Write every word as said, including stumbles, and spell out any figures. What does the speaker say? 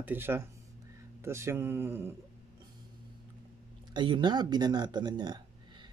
Natin siya. Tapos yung ayun na, binanata na niya.